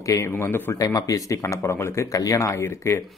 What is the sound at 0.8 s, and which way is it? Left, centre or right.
Speech, left.